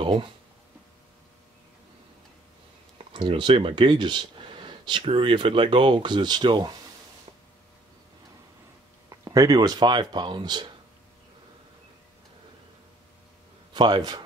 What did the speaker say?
I was going to say my gauge is screwy if it let go, because it's still, maybe it was 5 pounds. 5.